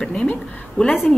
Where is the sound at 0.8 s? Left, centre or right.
Centre.